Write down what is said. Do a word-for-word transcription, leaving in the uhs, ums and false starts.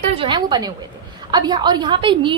जो है वो बने हुए थे। अब यहाँ और यहाँ पे।